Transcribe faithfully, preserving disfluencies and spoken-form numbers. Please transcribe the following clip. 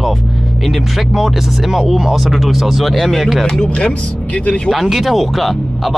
Drauf. In dem Track-Mode ist es immer oben, außer du drückst aus. So hat er mir erklärt. Wenn du, wenn du bremst, geht er nicht hoch? Dann geht er hoch, klar. Aber